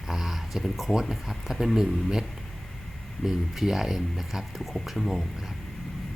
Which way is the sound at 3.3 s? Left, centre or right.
Centre.